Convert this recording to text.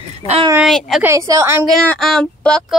All right. Okay, so I'm gonna buckle.